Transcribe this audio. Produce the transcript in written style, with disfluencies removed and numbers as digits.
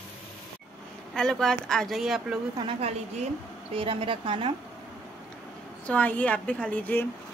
Hello guys, आ जाइए आप लोग भी खाना खा लीजिए। तो ये रहा मेरा खाना। सो आइए आप भी खा लीजिए।